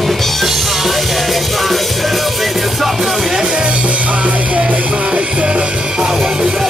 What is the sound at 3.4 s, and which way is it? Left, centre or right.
Music, right.